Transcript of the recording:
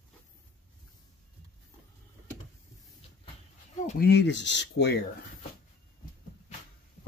What we need is a square.